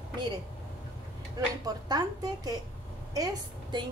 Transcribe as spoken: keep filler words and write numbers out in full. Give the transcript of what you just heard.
Mire, lo importante que es de